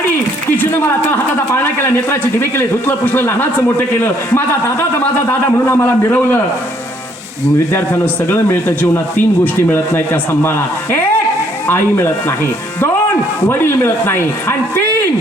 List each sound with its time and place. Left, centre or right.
0.5 s a man's voice: left
7.7 s a man's voice: left
9.7 s speech: left
13.5 s speech: left